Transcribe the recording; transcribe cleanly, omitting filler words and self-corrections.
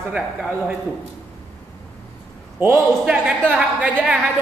Hasrat ke arah itu. Oh, ustaz kata hak kerajaan hak.